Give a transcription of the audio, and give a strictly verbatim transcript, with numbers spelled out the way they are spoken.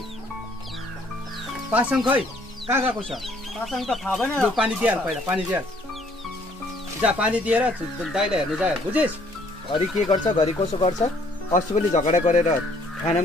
पासाङ खै कहाँ गएको छ? पासाङ त थाहा भएन। लु पानी दिइहाल, पहिला पानी दिइहाल। जा पानी दिएर दाइलाई हेर्नु जा, बुझिस्? घरि के गर्छ घरि कसो गर्छ, अस्ति पनि झगडा गरेर खाना।